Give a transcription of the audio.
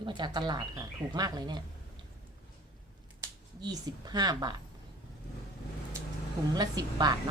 มาจากตลาดค่ะ ถูกมากเลยเนี่ย25 บาท ถุงละ10 บาทเนาะ